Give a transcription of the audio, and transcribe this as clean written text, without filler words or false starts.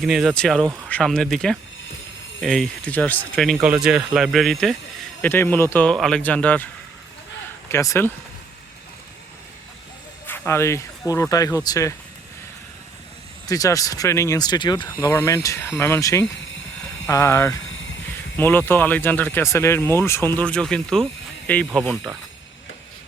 নিয়ে যাচ্ছি আরও সামনের দিকে, এই টিচার্স ট্রেনিং কলেজের লাইব্রেরিতে। এটাই মূলত আলেকজান্ডার ক্যাসেল। আর এই পুরোটাই হচ্ছে teachers training institute, government Mymensingh. আর মূলত আলেকজান্ডার ক্যাসেলের মূল সৌন্দর্য কিন্তু এই ভবনটা।